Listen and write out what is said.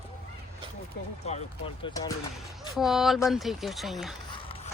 Fall તો ચાલુ. Fall બંધ થઈ ગયો છે અહીંયા.